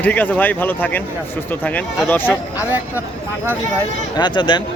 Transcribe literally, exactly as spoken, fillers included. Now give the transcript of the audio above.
ঠিক আছে ভাই, ভালো থাকেন, সুস্থ থাকেন। তো দর্শক, আর একটা পাঠা দি ভাই। আচ্ছা দেন।